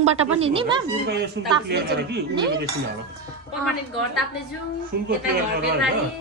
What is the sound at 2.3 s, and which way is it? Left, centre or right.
Speech, centre.